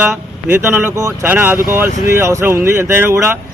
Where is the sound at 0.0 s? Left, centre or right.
Right.